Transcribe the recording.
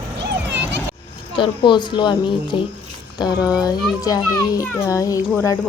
तर पोहोचलो आम्ही इथे. तर हे जे आहे हे घोराड.